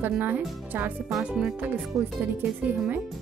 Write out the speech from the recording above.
करना है। 4 से 5 मिनट तक इसको इस तरीके से हमें।